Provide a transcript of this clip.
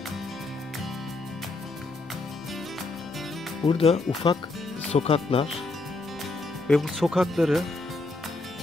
Burada ufak sokaklar ve bu sokakları